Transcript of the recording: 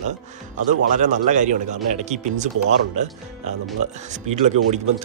അത് വളരെ നല്ല കാര്യമാണ്. കാരണം ഇടയ്ക്ക് ഈ പിൻസ് പോകാറുണ്ട്. നമ്മൾ സ്പീഡിലൊക്കെ ഓടിക്കുമ്പം.